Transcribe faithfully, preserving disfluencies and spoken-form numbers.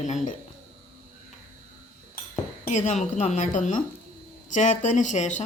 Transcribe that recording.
ഉണ്ട്. ഇത് നമുക്ക് നന്നായിട്ടൊന്ന് ചേർത്തതിന് ശേഷം.